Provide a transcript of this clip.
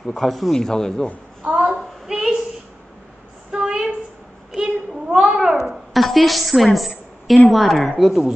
갈수록 이상해져. A fish swims in water. A fish swims in water. 이것도 무슨